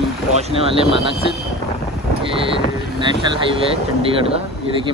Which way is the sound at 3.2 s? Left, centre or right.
Centre.